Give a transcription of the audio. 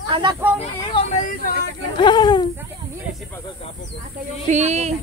Anda conmigo, me dice. Sí.